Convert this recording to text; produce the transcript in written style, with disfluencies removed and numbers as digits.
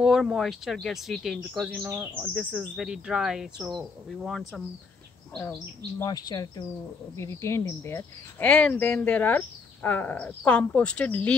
More moisture gets retained because, you know, this is very dry, so we want some moisture to be retained in there. And then there are composted leaves.